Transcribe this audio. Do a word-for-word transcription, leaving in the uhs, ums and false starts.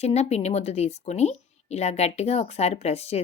చిన్న పిండి ముద్ద తీసుకుని ఇలా గట్టిగా ఒకసారి ప్రెస్ చేసి.